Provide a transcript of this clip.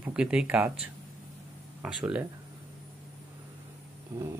বুকেতেই কাজ আসলে।